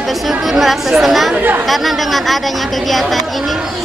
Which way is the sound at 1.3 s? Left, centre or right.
Right.